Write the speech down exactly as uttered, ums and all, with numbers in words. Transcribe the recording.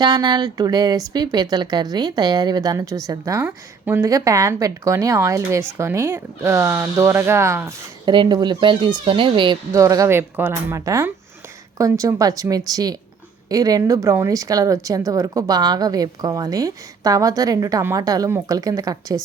Channel. Today recipe పీతల curry తయారీ విధానం చూసేద్దాం. ముందుగా ప్యాన్ పెట్టుకొని ఆయిల్ వేసుకొని దూరగా రెండు ఉల్లిపాయలు తీసుకొని వే దూరగా వేపుకోవాలన్నమాట. కొంచెం పచ్చిమిర్చి, ఈ రెండు బ్రౌనిష్ కలర్ వచ్చేంత వరకు బాగా వేపుకోవాలి. తర్వాత రెండు టమాటాలు ముక్కల కింద కట్ చేసి.